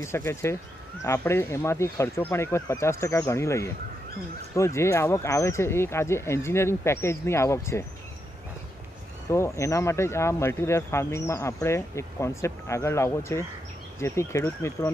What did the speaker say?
શકે છે. આપણે એમાંથી ખર્ચો પણ એક વખત 50% ગણી લઈએ તો જે આવક આવે છે એ એક આજે એન્જિનિયરિંગ પેકેજની આવક છે. તો એના માટે જ આ મલ્ટીલેયર ફાર્મિંગમાં આપણે એક કોન્સેપ્ટ આગળ લાવવો છે, જેથી ખેડૂત મિત્રોને.